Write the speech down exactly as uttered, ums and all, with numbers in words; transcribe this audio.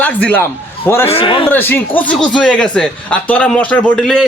লাগছিলাম, ওরা সন্দ্রে সিং কচি কচি হয়ে গেছে, আর তোরা মশার বডি।